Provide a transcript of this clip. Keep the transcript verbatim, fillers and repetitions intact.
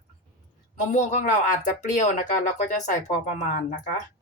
มะม่วงของเราอาจจะเปรี้ยวนะคะ เราก็จะใส่พอประมาณนะคะ